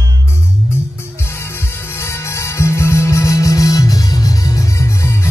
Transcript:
(no speech)